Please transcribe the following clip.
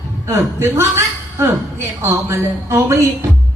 เออ ถึงห้องแล้ว เออ เทพออกมาเลย ออกมาอีก